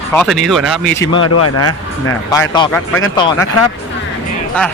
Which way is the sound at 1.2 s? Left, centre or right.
Left.